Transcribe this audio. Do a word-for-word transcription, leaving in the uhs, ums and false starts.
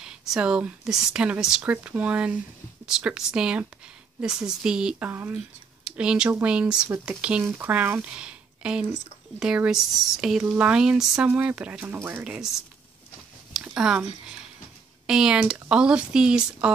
So this is kind of a script one, script stamp. This is the um, angel wings with the king crown, and there is a lion somewhere, but I don't know where it is. Um, and all of these are.